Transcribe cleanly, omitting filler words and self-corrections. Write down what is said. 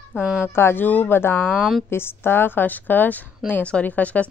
काजू, बादाम, पिस्ता, खसखस, नहीं सॉरी खसखस।